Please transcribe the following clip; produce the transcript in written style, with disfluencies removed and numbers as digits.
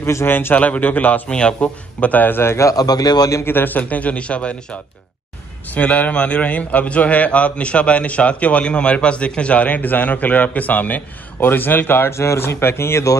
भी जो है इंशाल्लाह वीडियो के लास्ट में ही आपको बताया जाएगा। अब अगले वॉल्यूम की तरफ चलते हैं जो निशा बाय निशात का है। बिस्मिल्लाहिर्रहमानिर्रहीम। अब जो है आप निशा बाय निशात के वॉल्यूम हमारे पास देखने जा रहे हैं। डिज़ाइन और कलर आपके सामने, ओरिजिनल कार्ड जो है, ओरिजिनल पैकिंग, ये।